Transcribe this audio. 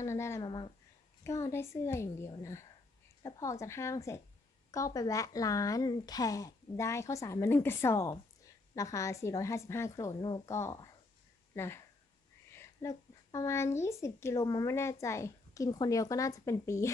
นั้นได้อะไรมามั่ง ก็ได้เสื้ออย่างเดียวนะ แล้วพอออกจากห้างเสร็จก็ไปแวะร้านแขกได้ข้าวสารมาหนึ่งกระสอบ ราคา 455 โครโนก็นะ แล้วประมาณ 20 กิโลมันไม่แน่ใจ กินคนเดียวก็น่าจะเป็นปี